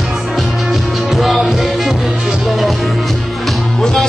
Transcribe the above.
When I